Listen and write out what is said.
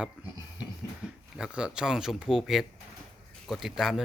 แล้วก็ช่องชมพู่เพชร กดติดตามด้วย